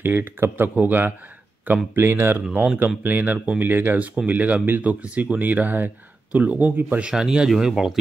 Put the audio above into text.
Date कब तक होगा, complainer non complainer को मिलेगा, इसको मिलेगा, मिल तो किसी को नहीं रहा है। तो लोगों की परेशानियां जो है बढ़ती।